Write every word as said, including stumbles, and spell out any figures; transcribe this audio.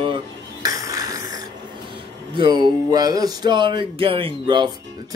The weather started getting rough.